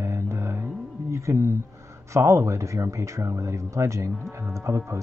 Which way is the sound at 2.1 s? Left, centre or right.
Right.